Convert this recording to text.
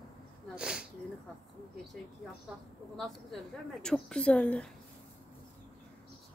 Şunlar suyunu katsın. Geçenki yaprak o nasıl güzel değil mi? Çok güzeldi.